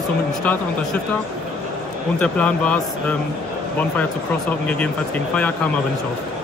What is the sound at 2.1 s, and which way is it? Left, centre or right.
Speech, centre.